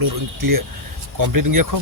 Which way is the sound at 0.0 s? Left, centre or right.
Right.